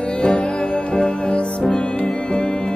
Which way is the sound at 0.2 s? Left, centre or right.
Left.